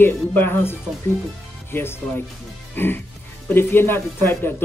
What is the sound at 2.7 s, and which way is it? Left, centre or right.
Music, left.